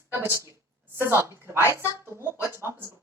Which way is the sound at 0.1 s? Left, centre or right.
Right.